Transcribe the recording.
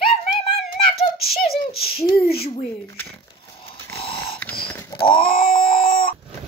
Give me my nacho cheese and Cheez Whiz. Oh.